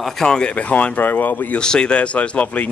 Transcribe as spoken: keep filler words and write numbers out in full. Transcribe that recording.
I can't get behind very well, but you'll see there's those lovely